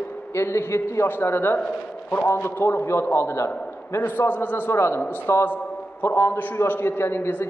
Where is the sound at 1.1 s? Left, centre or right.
Left.